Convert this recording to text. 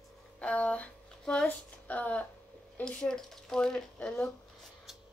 First, you should look.